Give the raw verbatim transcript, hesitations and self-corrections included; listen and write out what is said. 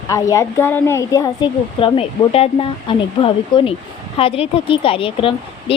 આ યાદગાર અને ઐતિહાસિક ઉપક્રમે બોટાદના અનેક ભાવિકોની હાજરી થકી કાર્યક્રમ.